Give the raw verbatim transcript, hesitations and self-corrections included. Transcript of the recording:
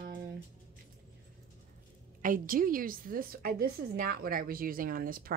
Um, I do use this. I, this is not what I was using on this project.